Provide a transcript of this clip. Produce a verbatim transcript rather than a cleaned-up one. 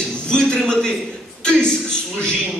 Витримати тиск служіння.